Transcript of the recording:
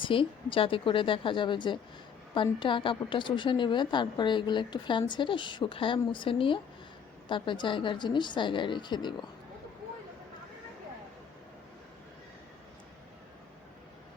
যাতে করে দেখা যাবে যে পানিটা কাপড়টা চুষে নেবে। তারপরে এগুলো একটু ফ্যান ছেড়ে শুকায় মুছে নিয়ে তারপরে জায়গার জিনিস জায়গায় রেখে দিব।